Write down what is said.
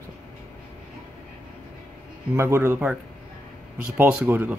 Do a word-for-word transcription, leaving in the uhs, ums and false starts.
We might go to the park. We're supposed to go to the